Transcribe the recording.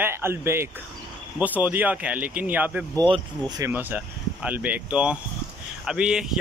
Al Baik, वो सऊदीया का है, लेकिन यहाँ पे बहुत वो फेमस है अलबेक। तो अभी ये।